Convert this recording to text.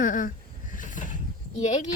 이 애기.